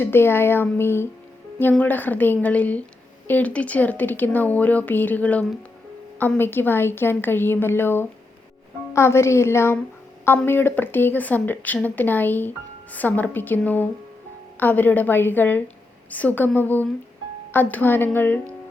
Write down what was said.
പരിശുദ്ധയായ അമ്മേ, ഞങ്ങളുടെ ഹൃദയങ്ങളിൽ എഴുതി ചേർത്തിരിക്കുന്ന ഓരോ പേരുകളും അമ്മയ്ക്ക് വായിക്കാൻ കഴിയുമല്ലോ. അവരെയെല്ലാം അമ്മയുടെ പ്രത്യേക സംരക്ഷണത്തിനായി സമർപ്പിക്കുന്നു. അവരുടെ വഴികൾ സുഗമവും അധ്വാനങ്ങൾ.